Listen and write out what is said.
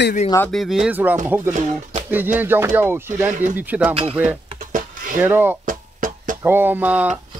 သေသေးငါသေသေးဆိုတာမဟုတ်သလိုသေခြင်းအကြောင်းတရားကိုရှေ့တန်းတင်ပြီးဖြစ်တာမဟုတ်ပဲတကယ်တော့ကမ္ဘာမှာ။